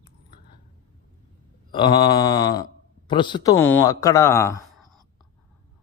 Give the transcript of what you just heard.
ప్రస్తుతం అక్కడ.